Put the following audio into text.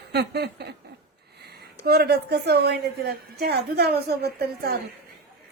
कोरडच कसं होईना तिला चहा दुधासोबत तरी चालू.